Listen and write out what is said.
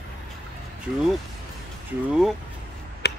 Two, two.